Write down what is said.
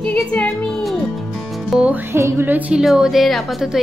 গেছে আমি। তো এইগুলোই ছিল ওদের আপাতত।